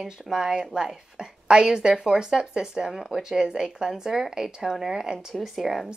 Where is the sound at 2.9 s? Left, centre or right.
Centre.